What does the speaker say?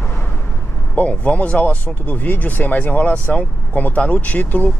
Bom, vamos ao assunto do vídeo, sem mais enrolação. Como tá no título,